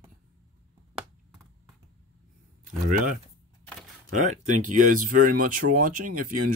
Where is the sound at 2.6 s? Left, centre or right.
Right.